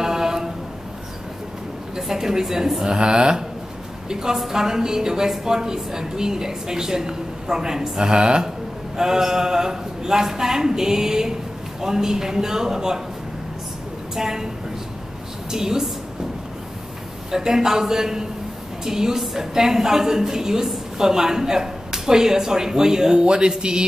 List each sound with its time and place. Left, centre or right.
0.0 s a sound: centre
2.0 s a woman's voice: centre
14.1 s a woman's voice: centre
15.5 s a woman's voice: centre
17.3 s a woman's voice: centre